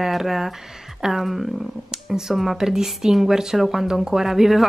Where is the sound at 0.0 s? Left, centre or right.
Centre.